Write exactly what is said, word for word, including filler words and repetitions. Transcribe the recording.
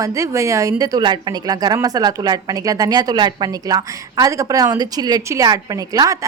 வந்து இந்த தூள் ஆட் பண்ணிக்கலாம், கரம் மசாலா தூள் ஆட் பண்ணிக்கலாம், தனியா தூள் ஆட் பண்ணிக்கலாம். அதுக்கப்புறம் வந்து chilli red chilli add பண்ணிக்கலாம்.